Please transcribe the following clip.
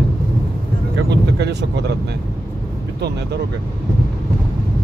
Как будто колесо квадратное. Бетонная дорога.